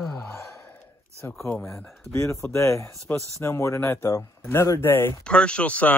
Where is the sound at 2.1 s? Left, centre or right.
Left.